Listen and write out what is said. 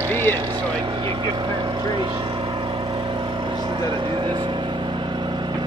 V it so I can get good penetration. I still gotta do this one.